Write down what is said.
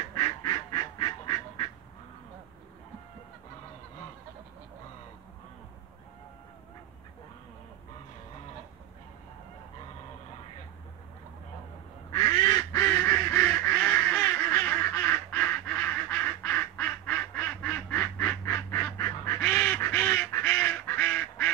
(no speech)